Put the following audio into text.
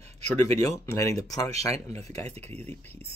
Shorter video, I'm letting the product shine. I love you guys. Take it easy. Peace.